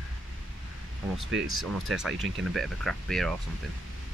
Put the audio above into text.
Almost tastes like you're drinking a bit of a craft beer or something.